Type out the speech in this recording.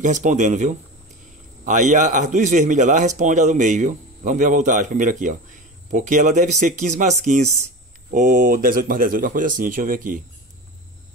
Respondendo, viu? Aí as duas vermelhas lá responde a do meio, viu? Vamos ver a voltagem primeiro aqui, ó. Porque ela deve ser 15 mais 15 ou 18 mais 18, uma coisa assim. Deixa eu ver aqui.